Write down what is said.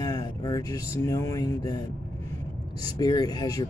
Or just knowing that spirit has your